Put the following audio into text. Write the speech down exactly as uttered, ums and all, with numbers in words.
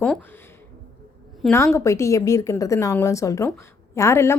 நாங்கள் போயிட்டு எப்படி இருக்குன்றது நாங்களும் சொல்கிறோம். யாரெல்லாம்.